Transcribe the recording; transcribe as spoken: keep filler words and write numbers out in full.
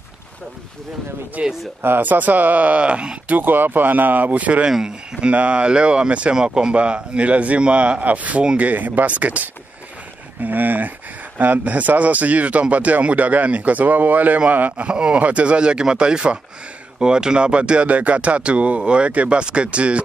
Na michezo. Ah, sasa tuko hapa na Bushurem na leo amesema kwamba ni lazima afunge basket. Eh, ah, sasa sijui tutampatia muda gani kwa sababu wale ma- wachezaji wa kimataifa wa tunawapatia dakika tatu waweke basket.